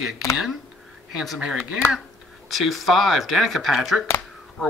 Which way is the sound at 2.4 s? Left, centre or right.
Centre.